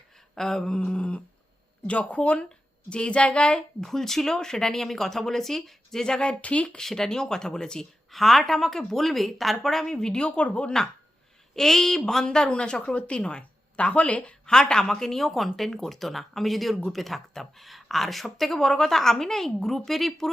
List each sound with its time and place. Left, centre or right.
0.3 s speech: centre
0.9 s a woman's voice: left
3.8 s speech: centre
6.2 s speech: left
6.7 s speech: centre; by 10.8 s left
11.5 s speech: centre
12.5 s a woman's voice: left
14.4 s speech: centre